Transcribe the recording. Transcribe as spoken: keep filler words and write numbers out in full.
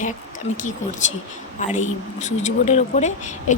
দেখ আমি কী করছি। আর এই সুইচ বোর্ডের ওপরে।